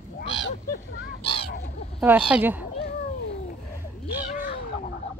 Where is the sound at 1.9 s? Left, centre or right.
Centre.